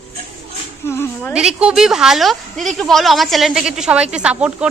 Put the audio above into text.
দিদি খুবই ভালো। দিদি একটু বলো আমার চ্যানেলটাকে একটু সবাই একটু সাপোর্ট।